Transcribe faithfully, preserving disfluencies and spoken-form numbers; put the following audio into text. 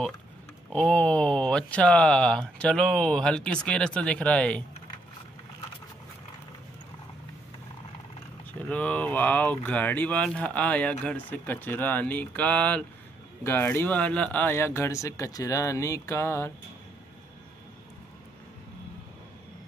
ओ अच्छा, चलो हल्की इसके रास्ता दिख रहा है। चलो वाह, गाड़ी वाला आया घर से कचरा निकाल, गाड़ी वाला आया घर से कचरा निकाल।